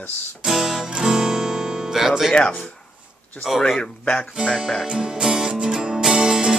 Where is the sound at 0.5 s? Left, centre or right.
Centre.